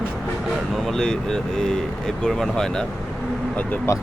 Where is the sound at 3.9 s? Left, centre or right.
Left.